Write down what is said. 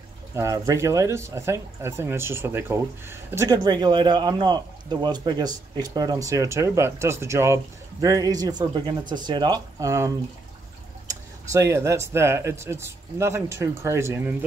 Regulators, I think that's just what they're called. It's a good regulator. I'm not the world's biggest expert on CO2, but it does the job. Very easy for a beginner to set up. So yeah, that's that. It's nothing too crazy. And then